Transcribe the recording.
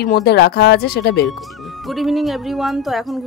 মধ্যে রাখা আছে সেটা বের করিনি। Good evening everyone. তো এখন